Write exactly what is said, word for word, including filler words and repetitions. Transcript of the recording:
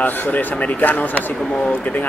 Actores americanos, así como que tengan.